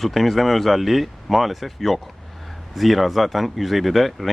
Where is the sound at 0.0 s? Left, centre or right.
Centre.